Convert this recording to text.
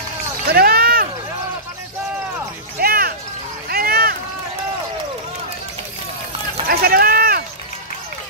Sadewa. Ya. Ayo. Ayo Sadewa.